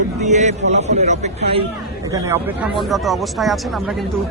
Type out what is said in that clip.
দিয়ে ফলাফলের অপেক্ষায় এখানে অপেক্ষামানরত অবস্থায় আছেন। আমরা কিন্তু।